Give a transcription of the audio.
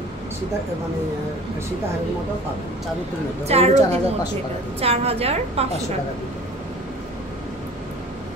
সীতা মানে সীতাহারের মতো পাবেন, চারুতির মধ্যে। 4500 টাকা। 4500 টাকা।